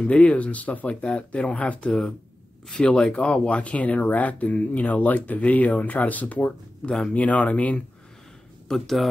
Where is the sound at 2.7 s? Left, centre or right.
Left.